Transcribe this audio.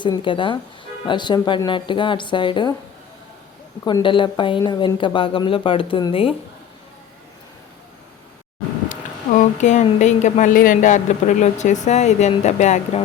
కదా, వర్షం పడినట్టుగా అటు సైడ్ కొండల పైన వెనుక భాగంలో పడుతుంది. ఓకే అండి, ఇంకా మళ్ళీ రెండు అడ్ల పురుగులు వచ్చేసా. ఇది అంతా బ్యాక్గ్రౌండ్.